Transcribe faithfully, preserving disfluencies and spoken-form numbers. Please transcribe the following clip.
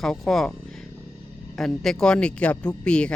เขาค้อ อันแต่ก่อนนี่เกือบทุกปีค่ะ